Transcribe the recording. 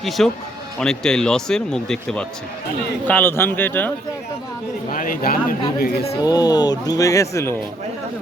কৃষক অনেকটাই লসের মুখ দেখতে পাচ্ছে। কালো ধান এটা? ও ডুবে গেছিল।